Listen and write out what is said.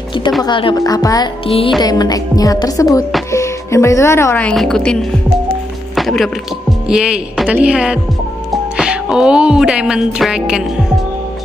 Kita bakal dapat apa di diamond egg-nya tersebut. Dan by the way ada orang yang ngikutin, tapi udah pergi. Yeay, kita lihat. Oh, Diamond Dragon.